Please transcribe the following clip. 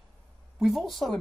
We've also